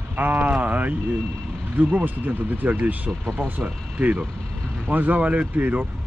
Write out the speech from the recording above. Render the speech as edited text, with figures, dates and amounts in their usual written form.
А другому студенту до тебя в 9 часов попался передок. Он заваливает передок.